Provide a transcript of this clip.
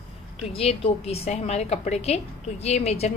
तो ये दो पीस हैं हमारे कपड़े के। तो ये मेजरमेंट।